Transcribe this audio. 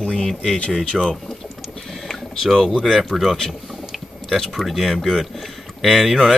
Clean HHO. So look at that production. That's pretty damn good. And you know,